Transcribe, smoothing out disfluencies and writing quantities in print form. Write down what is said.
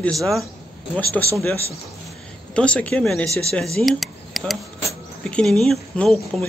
Utilizar numa situação dessa. Então essa aqui é a minha necessairezinha, tá? Pequenininha, não ocupa muito.